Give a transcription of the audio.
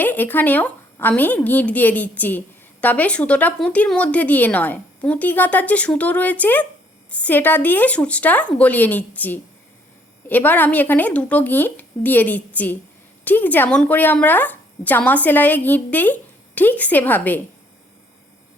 এখানেও আমি গিঁট দিয়ে দিচ্ছি, তবে সুতোটা পুঁতির মধ্যে দিয়ে নয়, পুঁতি গাঁথার যে সুতো রয়েছে সেটা দিয়ে সূচটা গলিয়ে নিচ্ছি। এবার আমি এখানে দুটো গিঁট দিয়ে দিচ্ছি, ঠিক যেমন করে আমরা জামা সেলাইয়ে গিঁট দিই ঠিক সেভাবে।